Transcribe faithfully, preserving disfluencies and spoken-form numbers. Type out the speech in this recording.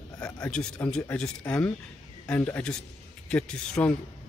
I, I just, I'm just, I just am, and I just get these strong.